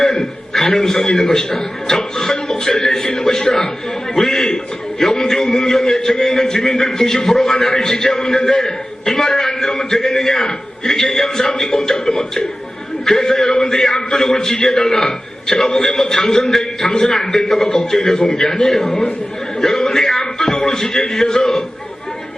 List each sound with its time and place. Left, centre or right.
0.2 s a man's voice: centre